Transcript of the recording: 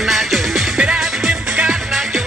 Eye Joe. If it hadn't been for Cotton Eye Joe.